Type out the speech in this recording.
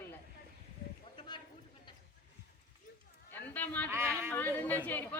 எந்த மாட்டுக்காலும் மாடுன்னா சரி.